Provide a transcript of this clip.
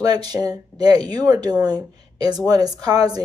Reflection that you are doing is what is causing.